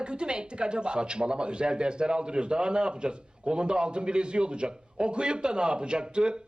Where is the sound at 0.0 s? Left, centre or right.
Right.